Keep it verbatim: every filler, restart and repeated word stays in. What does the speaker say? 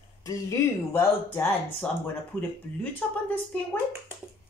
Blue, well done. So I'm gonna put a blue top on this penguin.